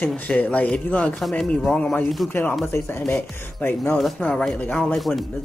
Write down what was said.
Shit. Like, if you're gonna come at me wrong on my YouTube channel, I'm gonna say something back. Like, no, that's not right. Like, I don't like when.